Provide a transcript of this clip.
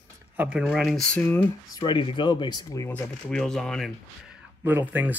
Up and running soon. It's ready to go basically once I put the wheels on and little things.